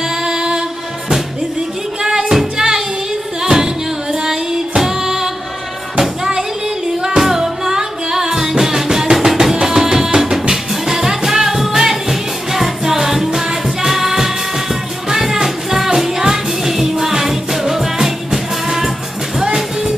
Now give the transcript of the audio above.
Riziki kaidja isa nyora idja. Ngaililiwao mangana Ngazidja. Wanaraka uwalinda tawanu wadja. Jumana mzawiani warijo waita. Aweni.